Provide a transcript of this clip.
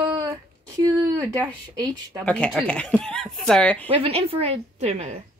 Q-HW2. Okay. So we have an infrared thermo.